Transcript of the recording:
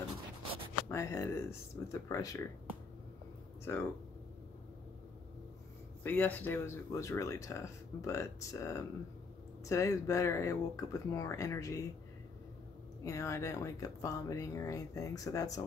My head is with the pressure. So, but yesterday was really tough, but today is better. I woke up with more energy. You know, I didn't wake up vomiting or anything, so that's